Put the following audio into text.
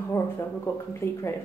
Horror film, we've got complete creative.